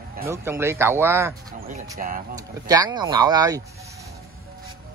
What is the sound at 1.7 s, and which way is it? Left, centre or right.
Speech, centre.